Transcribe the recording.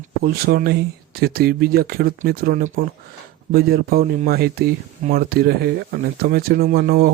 ભૂલશો નહીં, જેથી બીજા ખેડૂત મિત્રોને પણ બજાર ભાવની માહિતી મળતી રહે. અને તમે ચેનલમાં નવા